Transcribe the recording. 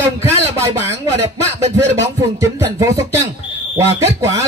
Khá là bài bản và đẹp mắt bên phía đội bóng phường 9 thành phố Sóc Trăng. Và kết quả.